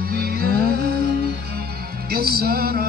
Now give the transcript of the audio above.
위해 옛사랑.